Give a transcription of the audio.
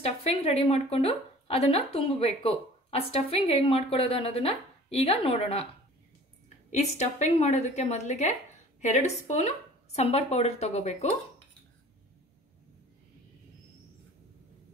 Stuffing ready ಮಾಡಿಕೊಂಡು ಅದನ್ನು ತುಂಬಬೇಕು. ಆ ಸ್ಟಫಿಂಗ್ ಹೇಗೆ ಮಾಡ್ಕೊಳ್ಳೋದು ಅನ್ನೋದನ್ನು ಈಗ ನೋಡೋಣ. ಈ ಸ್ಟಫಿಂಗ್ ಮಾಡೋದಕ್ಕೆ ಮೊದಲಿಗೆ 2 ಸ್ಪೂನು ಸಾಂಬಾರ್ ಪೌಡರ್ ತಗೋಬೇಕು.